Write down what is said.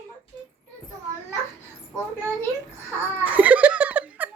আমাকে একটু দোলনা কোনোদিন খায়।